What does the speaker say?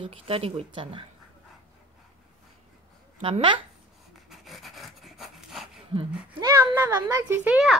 기다리고 있잖아. 맘마? 네, 엄마 맘마 주세요.